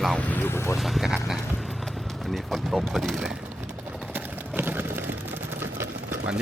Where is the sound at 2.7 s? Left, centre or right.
Centre.